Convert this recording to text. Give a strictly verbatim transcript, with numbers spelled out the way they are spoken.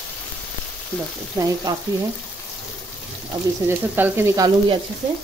बस इतना ही काफ़ी है। अब इसे जैसे तल के निकालूंगी अच्छे से।